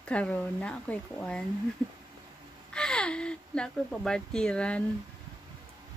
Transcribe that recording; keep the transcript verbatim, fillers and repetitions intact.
Karon na ako'y kuan. Na ako'y pabartiran.